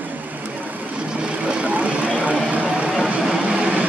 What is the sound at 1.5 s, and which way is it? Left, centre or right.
Vehicle, right.